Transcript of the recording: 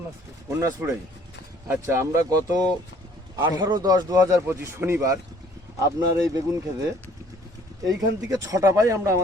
উন্নাসপুরেই। আচ্ছা, আমরা গত 18/10/2025 শনিবার আপনার এই বেগুন খেতে এইখান থেকে 6টা পাই আমরা।